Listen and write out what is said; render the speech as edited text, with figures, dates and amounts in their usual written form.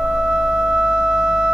(no speech)